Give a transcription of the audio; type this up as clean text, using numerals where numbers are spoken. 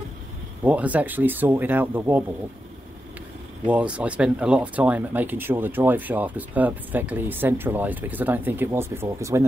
What has actually sorted out the wobble was I spent a lot of time making sure the drive shaft was perfectly centralised, because I don't think it was before, because when